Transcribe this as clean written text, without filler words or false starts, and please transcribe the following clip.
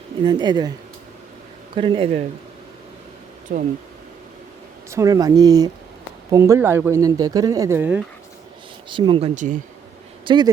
있는 애들, 그런 애들 좀 손을 많이 본 걸로 알고 있는데 그런 애들 심은 건지. 저기도.